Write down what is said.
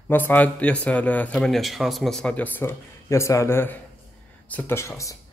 مصعد يسع ل8 أشخاص، مصعد يسع ل6 أشخاص.